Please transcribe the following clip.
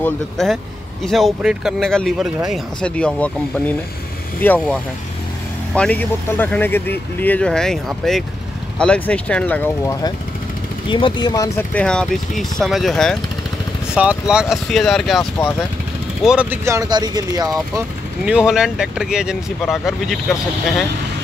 बोल देते हैं। इसे ऑपरेट करने का लीवर जो है यहाँ से दिया हुआ कंपनी ने दिया हुआ है। पानी की बोतल रखने के लिए जो है यहाँ पे एक अलग से स्टैंड लगा हुआ है। कीमत ये मान सकते हैं आप इसकी इस समय जो है 7,80,000 के आसपास है। और अधिक जानकारी के लिए आप new Holland tractor की एजेंसी पर आकर विजिट कर सकते हैं।